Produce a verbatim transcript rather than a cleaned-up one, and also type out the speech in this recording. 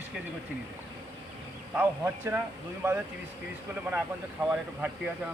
KG করে চিনি দেয়, তাও হচ্ছে না। দুদিন বাদে তিরিশ তিরিশ করলে মানে এখন যে খাবার একটু ঘাটতি আছে।